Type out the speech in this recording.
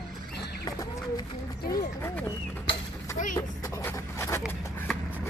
Freeze.